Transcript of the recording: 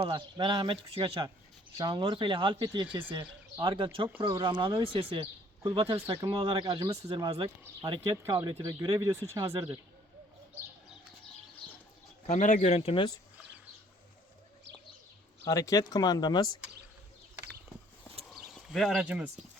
Merhabalar, ben Ahmet Küçükaçar. Şanlıurfa ili Halfeti ilçesi Argal Çok Programlı Anadolu Lisesi Kul Bataryası takımı olarak aracımız sızdırmazlık, hareket kabiliyeti ve görev videosu için hazırdır. Kamera görüntümüz, hareket kumandamız ve aracımız.